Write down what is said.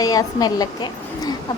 ആ സ്മെല്ലൊക്കെ.